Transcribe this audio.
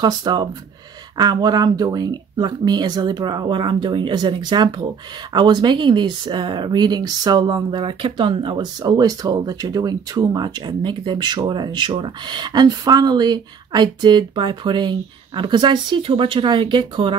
Cost of what I'm doing, like me as a Libra, what I'm doing as an example. I was making these readings so long that I kept on, I was always told that you're doing too much and make them shorter and shorter. And finally, I did by putting, because I see too much and I get caught